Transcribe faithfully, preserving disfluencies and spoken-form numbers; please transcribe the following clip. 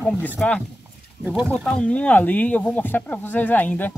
Como descarte, eu vou botar um ninho ali, eu vou mostrar para vocês ainda.